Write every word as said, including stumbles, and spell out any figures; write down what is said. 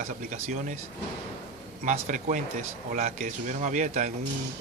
Las aplicaciones más frecuentes o las que estuvieron abiertas en un